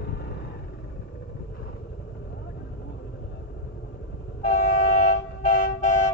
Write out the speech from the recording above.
(no speech)